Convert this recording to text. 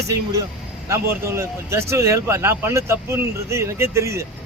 செய்ய முடியும்? நம்ம ஒருத்தவங்களுக்கு ஜஸ்ட் ஒரு ஹெல்ப்பாக நான் பண்ண தப்புன்றது எனக்கே தெரியுது.